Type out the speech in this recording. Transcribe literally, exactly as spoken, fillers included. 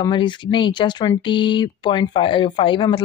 कमर इसकी नहीं, chest twenty point five है, मतलब।